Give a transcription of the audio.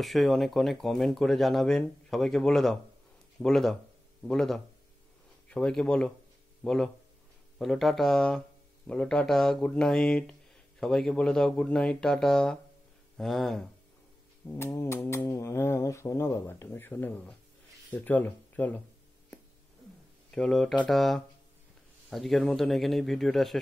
অবশ্যই অনেক অনেক কমেন্ট করে জানাবেন। সবাইকে বলে দাও, বলে দাও, বলে দাও, সবাইকে বলো, বলো, বলো টাটা, বলো tata, good night. সবাইকে বলে দাও good night, tata. হ্যাঁ হ্যাঁ, আমার শোনো বাবা, তুমি শোনো বাবা। চলো চলো চলো, টাটা। আজকের মতন এখানেই ভিডিওটা শেষ।